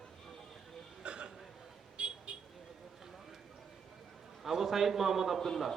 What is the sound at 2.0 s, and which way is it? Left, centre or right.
Vehicle, right.